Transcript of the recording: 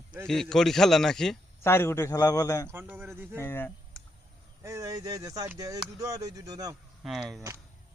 কি কড়ি খেলা নাকি? চারি গুটি খেলা বলে। খন্ড করে দিছে। এই যে। এই যে, এই যে সাইড এই দুটো আর ওই দুটো নাও। এই যে।